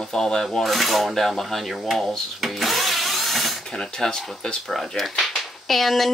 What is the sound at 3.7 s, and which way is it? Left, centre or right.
Speech, centre.